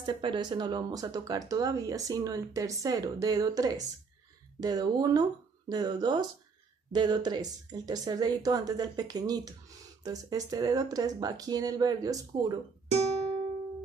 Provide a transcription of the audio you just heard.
Pero ese no lo vamos a tocar todavía, sino el tercero, dedo 3, dedo 1, dedo 2, dedo 3, el tercer dedito antes del pequeñito. Entonces este dedo 3 va aquí en el verde oscuro.